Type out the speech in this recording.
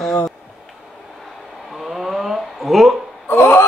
Oh. Oh.